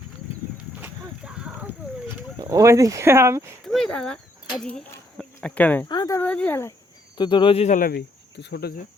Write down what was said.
ওইদিকে আমি। তুই দাদা আজকে। কেন? আমি তো রোজই চালাই। তুই তো রোজই চালাবি, তুই ছোটো যে।